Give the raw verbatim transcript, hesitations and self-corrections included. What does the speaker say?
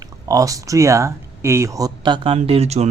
Austria এই হত্যাকাণ্ডের জন্য।